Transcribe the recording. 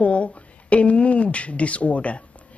Call a mood disorder.